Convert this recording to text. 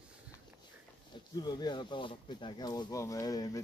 Et kyllä vielä pelata pitää, kello on 3 eli.